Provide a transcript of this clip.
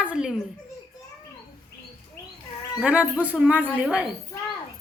माजली मी घरात बसून माजली होय.